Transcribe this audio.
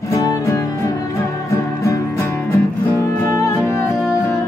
(no speech)